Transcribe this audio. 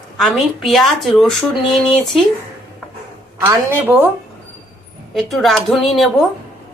আমি পেঁয়াজ রসুন নিয়ে নিয়েছি, আর নেব একটু রাঁধুনি নেব।